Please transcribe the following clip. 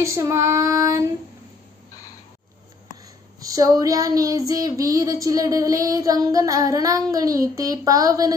मान. शौर्याने जे वीर चिलडले रणांगणी ते पावन.